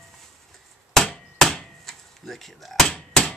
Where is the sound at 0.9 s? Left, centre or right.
Centre.